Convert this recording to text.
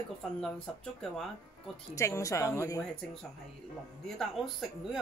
個份量十足嘅話，個甜度正常嗰啲當然會係正常係濃啲，但我食唔到有。